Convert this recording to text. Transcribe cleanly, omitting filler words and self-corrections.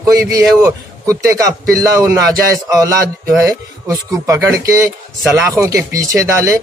कोई भी है वो कुत्ते का पिल्ला, वो नाजायज औलाद जो है उसको पकड़ के सलाखों के पीछे डाले।